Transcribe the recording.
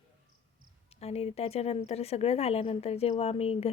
आणि त्याच्यानंतर सगळं झाल्यानंतर जेव्हा आम्ही घरी.